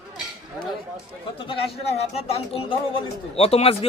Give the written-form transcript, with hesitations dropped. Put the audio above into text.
70 টাকা, 80 টাকা, আপনার দাম কম ধরবো বলিস তো। অত মাছ দিয়ে।